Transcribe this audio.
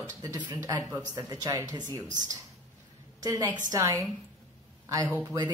The different adverbs that the child has used. Till next time, I hope Vedic